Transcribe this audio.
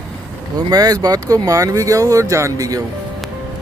और मैं इस बात को मान भी गया हूँ और जान भी गया हूँ।